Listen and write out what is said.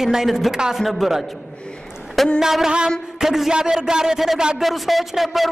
ይህን አይነት ብቃት ነበራቸው። እና አብርሃም ከእግዚአብሔር ጋር የተነጋገሩ ሰዎች ነበሩ።